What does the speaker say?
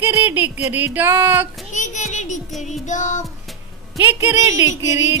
Hickory dickory dock. Hickory dickory dock. Hickory dickory.